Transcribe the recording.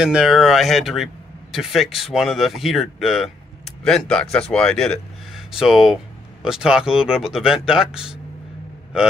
In there, I had to fix one of the heater vent ducts. That's why I did it. So let's talk a little bit about the vent ducts.